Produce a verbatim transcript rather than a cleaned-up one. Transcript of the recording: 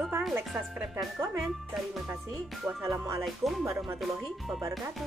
Lupa like, subscribe, dan komen. Terima kasih. Wassalamualaikum warahmatullahi wabarakatuh.